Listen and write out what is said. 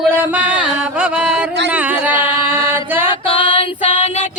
કુળમાં ભવરના રાજ. કંસન.